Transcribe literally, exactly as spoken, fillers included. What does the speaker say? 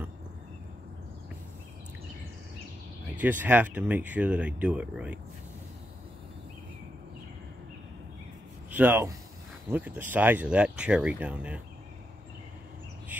I just have to make sure that I do it right. So, look at the size of that cherry down there.